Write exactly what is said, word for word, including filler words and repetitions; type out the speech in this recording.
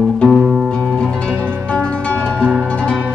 (no speech)